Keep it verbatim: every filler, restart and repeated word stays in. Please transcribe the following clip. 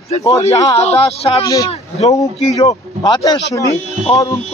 और यहाँ आज़ाद साहब ने लोगों की जो बातें सुनी और उनको।